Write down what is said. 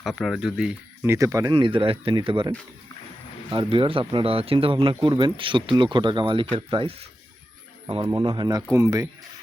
আপনারা যদি নিতে পারেন, নিজের আয়ত্তে নিতে পারেন। আর ভিউয়ার্স, আপনারা চিন্তা ভাবনা করবেন, 70 লক্ষ টাকা মালিকের প্রাইস, আমার মনে হয় না কমবে।